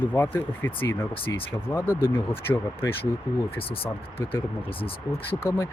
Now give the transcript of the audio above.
Офіційна російська влада. До нього вчора прийшли у офіс у Санкт-Петербурзі з обшуками.